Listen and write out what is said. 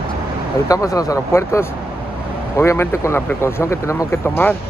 Ahorita estamos en los aeropuertos, obviamente con la precaución que tenemos que tomar.